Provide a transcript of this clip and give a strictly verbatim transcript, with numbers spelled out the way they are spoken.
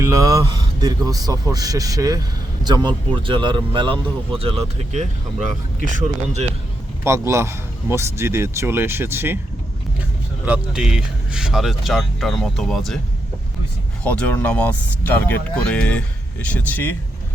দীর্ঘ সফর শেষে জামালপুর জেলার মেলান্দহ উপজেলা থেকে আমরা কিশোরগঞ্জের পাগলা মসজিদে চলে এসেছি। রাত্রি সাড়ে চারটার মতো বাজে। ফজর নামাজ টার্গেট করে এসেছি।